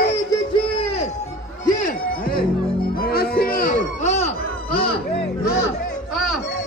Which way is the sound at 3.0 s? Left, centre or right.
Left.